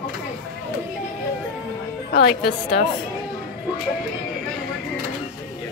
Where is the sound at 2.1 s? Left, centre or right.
Left.